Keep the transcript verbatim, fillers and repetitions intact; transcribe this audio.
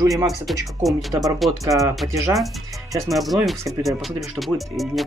julimaxa точка ком идет обработка платежа. Сейчас мы обновим с компьютера, посмотрим, что будет.